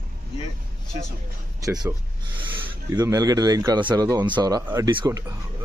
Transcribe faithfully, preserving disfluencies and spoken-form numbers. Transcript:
ये छः सौ। छः सौ. ಇದು ಮೇಲ್ಗಡೆ ಲೈನ್ ಕಾಣಿಸ್ತಾ ಇರೋದು ಒಂದು ಸಾವಿರ. ಡಿಸ್ಕೌಂಟ್.